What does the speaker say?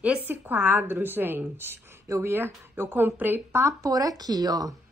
Esse quadro, gente, eu comprei pra pôr aqui, ó.